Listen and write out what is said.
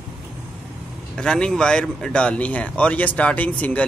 Running wire डालनी है और ये स्टार्टिंग सिंगल।